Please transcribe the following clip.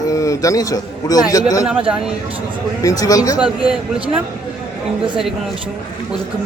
জানিয়েছো পুরো অভিযোগ? না, এই ব্যাপারে আমরা জানি। প্রিন্সিপালকে? প্রিন্সিপালকে বলেছিলাম, প্রিন্সিপাল স্যার কোনো কিছু পদক্ষেপ।